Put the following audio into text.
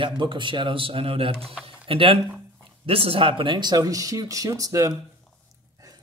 Yeah, Book of Shadows, I know that. And then this is happening. So he shoots the.